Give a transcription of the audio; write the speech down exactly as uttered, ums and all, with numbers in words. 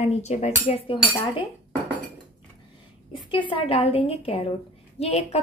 नीचे बच गया, इसको हटा दें। इसके साथ डाल देंगे कैरोट। ये एक कप।